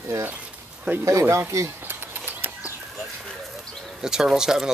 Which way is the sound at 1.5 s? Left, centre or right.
Right.